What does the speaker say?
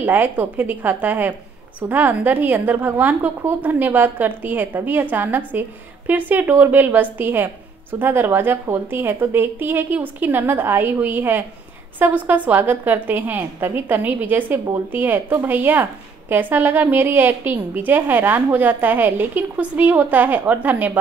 लाए तोहफे दिखाता है। सुधा अंदर ही अंदर भगवान को खूब धन्यवाद करती है। तभी अचानक से फिर से डोरबेल बजती है। सुधा दरवाज़ा खोलती है तो देखती है कि उसकी ननद आई हुई है। सब उसका स्वागत करते हैं। तभी तन्वी विजय से बोलती है, तो भैया कैसा लगा मेरी एक्टिंग? विजय हैरान हो जाता है लेकिन खुश भी होता है और धन्यवाद।